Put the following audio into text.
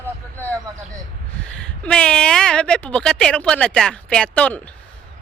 แหมไปปลูกมะเขือเทศของเพิ่นละจ้ะแปดต้น